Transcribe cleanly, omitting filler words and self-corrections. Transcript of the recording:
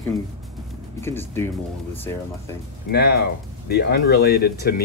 You can just do more with serum, I think. Now, the unrelated to me.